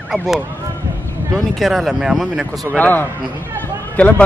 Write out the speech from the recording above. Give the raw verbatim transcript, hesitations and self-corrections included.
Ah bon, dɔɔni kɛra a la, mais a ma minɛ kosɛbɛ dɛ. Ah. Mhm. Kɛlɛ.